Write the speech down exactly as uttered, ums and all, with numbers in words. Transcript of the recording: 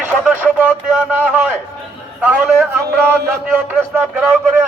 সদস্য পদ দেওয়া না হয়, তাহলে আমরা জাতীয় প্রেস ক্লাব ঘেরাও করে।